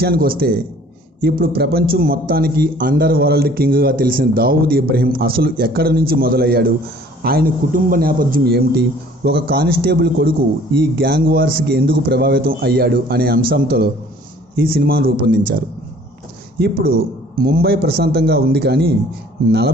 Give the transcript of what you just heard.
విషయానికి వస్తే ఇప్పుడు ప్రపంచం మొత్తానికి అండర్ వరల్డ్ కింగ్గా తెలిసిన దావూద్ ఇబ్రహీం అసలు ఎక్కడి నుంచి మొదలయ్యాడు, ఆయన కుటుంబ నేపథ్యం ఏమిటి, ఒక కానిస్టేబుల్ కొడుకు ఈ గ్యాంగ్ వార్స్కి ఎందుకు ప్రభావితం అయ్యాడు అనే అంశంతో ఈ సినిమాను రూపొందించారు. ఇప్పుడు ముంబై ప్రశాంతంగా ఉంది, కానీ